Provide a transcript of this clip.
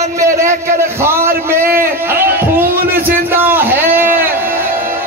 में रहकर खार में फूल जिंदा है।